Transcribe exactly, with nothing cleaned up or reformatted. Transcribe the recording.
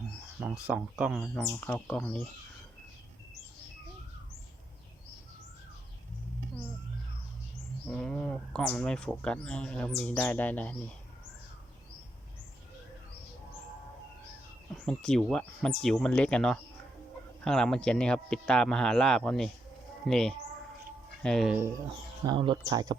ลองส่องกล้องลองเข้ากล้องนี้ โอ้กล้องมันไม่โฟกัสเออมีได้ได้ได้นี่ มันจิ๋วอะมันจิ๋วมันเล็กอะเนาะ ข้างหลังมันเขียนนี่ครับ ปิดตามหาลาภครับนี่ นี่ เออเอารถขายกระ